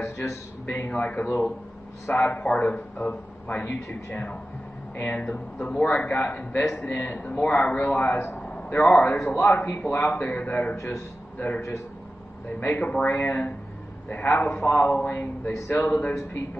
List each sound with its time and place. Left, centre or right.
0.0 s a man's voice: left
0.7 s a man's voice: centre
6.9 s a man's voice: left
15.5 s a man's voice: left
15.8 s a man's voice: left